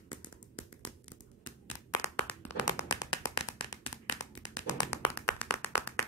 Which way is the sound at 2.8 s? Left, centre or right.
Centre.